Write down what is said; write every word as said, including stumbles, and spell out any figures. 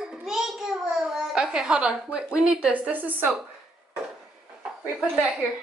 Okay, hold on. We, we need this. This is soap. We put that here.